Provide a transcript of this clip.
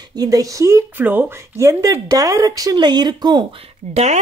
இந்த heat flow எந்த டைரக்ஷனில் இருக்கும்?